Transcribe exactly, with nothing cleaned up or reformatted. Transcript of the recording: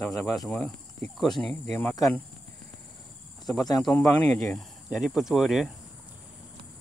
Sahabat-sahabat semua, tikus ni dia makan satu batang yang tumbang ni aja. Jadi petua dia.